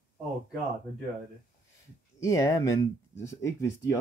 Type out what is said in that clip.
Oh god, man dør af det. Ja, men ikke hvis de.